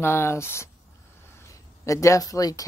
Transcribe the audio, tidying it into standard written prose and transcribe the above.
Nice. It definitely